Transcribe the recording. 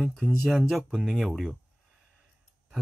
근시안적 본능의 오류.